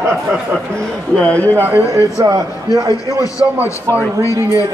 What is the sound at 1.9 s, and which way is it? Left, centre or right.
Speech, right.